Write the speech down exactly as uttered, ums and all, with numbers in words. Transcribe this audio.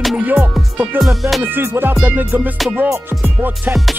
New York, fulfilling fantasies without that nigga Mister Rourke. Or tattoo.